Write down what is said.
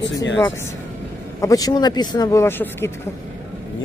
30 баксов. А почему написано было, что скидка?